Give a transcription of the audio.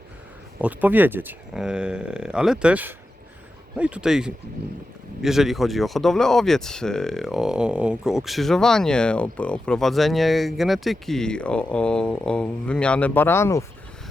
odpowiedzieć. Ale też, no i tutaj, jeżeli chodzi o hodowlę owiec, o krzyżowanie, o prowadzenie genetyki, o wymianę baranów.